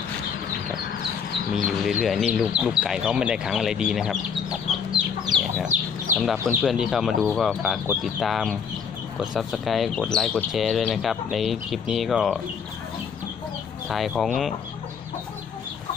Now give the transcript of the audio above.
ครับ มีอยู่เรื่อยๆนี่ลูกไก่เขาไม่ได้ขังอะไรดีนะครับ เนี่ยครับสำหรับเพื่อนๆที่เข้ามาดูก็ฝากกดติดตาม กด Subscribe กดไลค์กดแชร์ด้วยนะครับ ในคลิปนี้ก็ ถ่ายของ